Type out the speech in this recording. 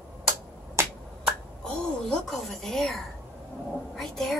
Oh, look over there. Right there.